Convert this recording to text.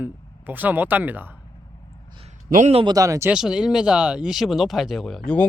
복숭아 못 답니다. 농로보다는 재수는 1m 20은 높아야 되고요.